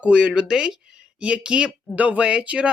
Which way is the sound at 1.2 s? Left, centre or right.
Right.